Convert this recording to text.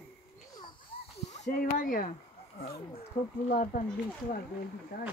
Şey var ya, toplulardan birisi vardı, öldü daha.